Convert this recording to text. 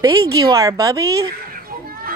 Big you are, Bubby.